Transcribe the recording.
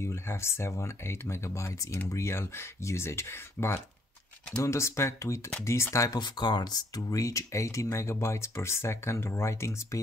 You'll have 7-8 megabytes in real usage. But don't expect with this type of cards to reach 80 megabytes per second writing speed.